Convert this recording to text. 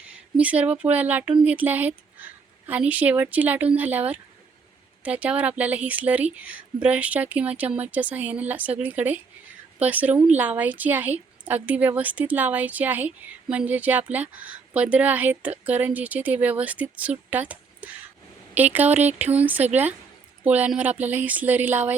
मी सर्व पोळ्या लाटून घेतल्या आहेत आणि शेवटची लाटून झाल्यावर त्याच्यावर आपल्याला ही स्लरी ब्रशच्या किंवा चम्मचच्या साहाय्याने सगळीकडे पसरवून लावायची आहे. अगदी व्यवस्थित लावायची आहे, म्हणजे जे आपल्या पदरं आहेत करंजीचे ते व्यवस्थित सुटतात. एकावर एक ठेवून सगळ्या पोळ्यांवर आपल्याला ही स्लरी लावायची.